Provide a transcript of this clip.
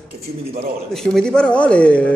Che fiumi di parole. Fiumi di parole.